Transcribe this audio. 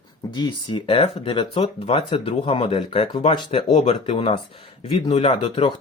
DCF 922 моделька. Як ви бачите, оберти у нас від 0 до 3.